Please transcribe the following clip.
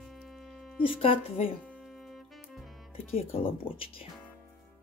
И скатываю такие колобочки.